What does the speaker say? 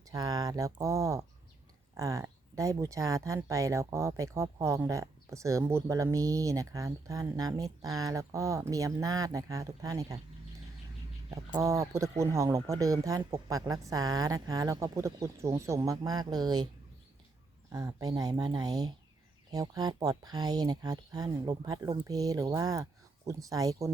ชาแล้วก็ได้บูชาท่านไปแล้วก็ไปครอบครองและเสริมบุญบารมีนะคะ ทุกท่านนะเมตตาแล้วก็มีอำนาจนะคะ ทุกท่านเลยค่ะ แล้วก็พุทธคุณของหลวงพ่อเดิมท่านปกปักรักษานะคะ แล้วก็พุทธคุณสูงส่งมากๆเลยไปไหนมาไหนแคล้วคลาดปลอดภัยนะคะ ทุกท่านลมพัดลมเพหรือว่าคุณใสคน